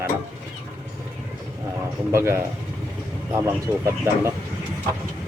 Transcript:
Ano, kumbaga tamang sukat lang, no?